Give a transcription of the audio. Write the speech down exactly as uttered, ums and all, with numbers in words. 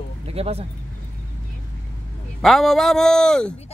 ¿De qué pasa? ¡Vamos, vamos!